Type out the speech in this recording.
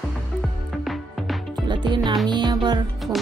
চুলা থেকে নামিয়ে আবার।